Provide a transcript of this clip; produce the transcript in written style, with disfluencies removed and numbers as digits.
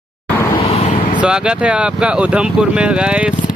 स्वागत है आपका उधमपुर में गाइस।